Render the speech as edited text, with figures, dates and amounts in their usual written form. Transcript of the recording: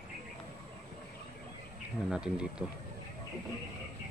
Tingnan natin dito.